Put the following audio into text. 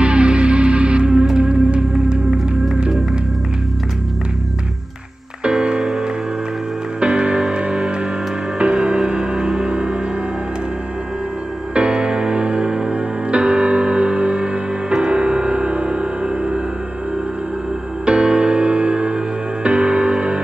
(no speech)